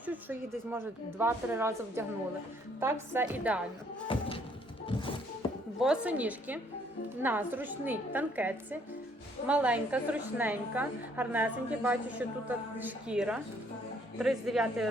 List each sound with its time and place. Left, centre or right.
0.0 s a woman's voice: centre
4.9 s music: centre
5.8 s a woman's voice: centre